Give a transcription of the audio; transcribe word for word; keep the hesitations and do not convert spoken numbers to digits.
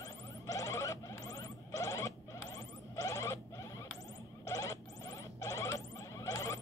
(no speech)